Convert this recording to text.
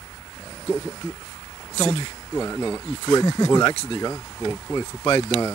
Tendu. Voilà, non, il faut être relax déjà. Il ne faut pas être dans.